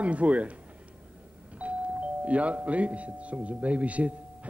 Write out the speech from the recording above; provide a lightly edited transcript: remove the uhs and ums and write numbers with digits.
Voor. Ja, nee? Is het soms een babysit?